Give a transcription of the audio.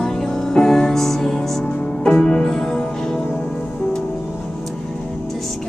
Your mercies in disguise.